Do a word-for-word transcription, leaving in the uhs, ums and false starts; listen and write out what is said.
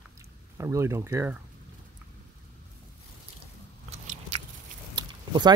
I really don't care. Well, thank